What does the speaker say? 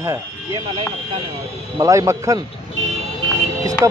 है। ये मलाई मक्खन है। मलाई मक्खन किसका?